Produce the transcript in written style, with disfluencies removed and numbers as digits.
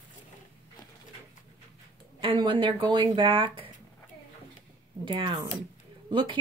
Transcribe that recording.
And when they're going back, down. Look